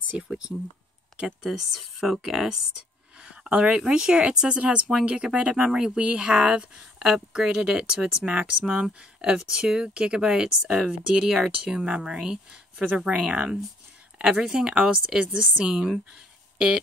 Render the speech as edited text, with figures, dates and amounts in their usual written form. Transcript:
See if we can get this focused. All right, right here it says it has 1 gigabyte of memory. We have upgraded it to its maximum of 2 gigabytes of DDR2 memory for the RAM. Everything else is the same. It